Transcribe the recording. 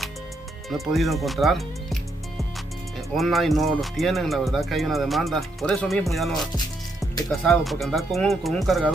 No he podido encontrar. Online no los tienen, la verdad que hay una demanda. Por eso mismo ya no he cazado, porque andar con un cargador.